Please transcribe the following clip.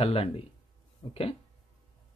చల్లండి. ఓకే.